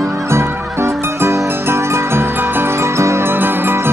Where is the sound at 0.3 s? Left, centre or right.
Right.